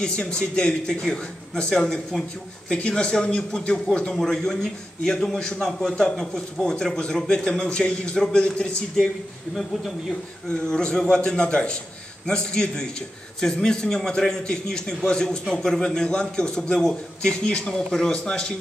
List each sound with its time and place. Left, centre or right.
0.0 s a man's voice: left
9.6 s speech: centre
10.7 s a man's voice: centre
17.8 s a man's voice: centre